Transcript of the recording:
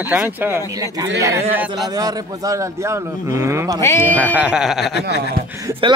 Cancha. Se la deja responsable al diablo. Se la